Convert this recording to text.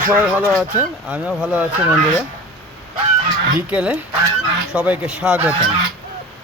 সবাই ভালো আছেন, আমিও ভালো আছি বন্ধুরা। বিকেলে সবাইকে স্বাগতম।